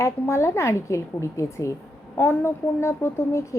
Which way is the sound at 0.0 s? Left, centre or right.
Left.